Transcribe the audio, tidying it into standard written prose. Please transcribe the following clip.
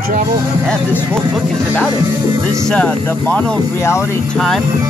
Travel? Yeah, this whole book is about it. This, the model of reality time.